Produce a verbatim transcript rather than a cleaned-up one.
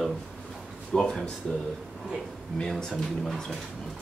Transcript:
Dwarf hamster, Yeah. male, seventeen months, right?